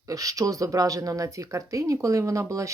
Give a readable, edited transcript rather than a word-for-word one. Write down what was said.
Що зображено на цій картині, коли вона була.